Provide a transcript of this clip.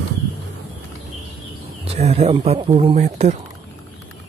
Jarak 40 meter.